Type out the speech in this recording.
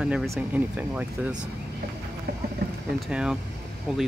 I've never seen anything like this in town. All these.